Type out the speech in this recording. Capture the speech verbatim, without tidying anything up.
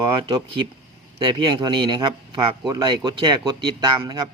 ขอจบคลิปแต่เพียงเท่านี้นะครับ ฝากกดไลค์กดแชร์กดติดตามนะครับ